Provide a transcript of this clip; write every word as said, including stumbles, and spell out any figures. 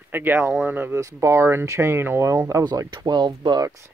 A gallon of this bar and chain oil. That was like twelve bucks.